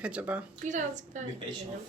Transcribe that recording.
Acaba? Birazcık daha Bir 5 ekleyelim.